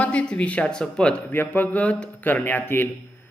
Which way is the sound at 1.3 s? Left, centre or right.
Left.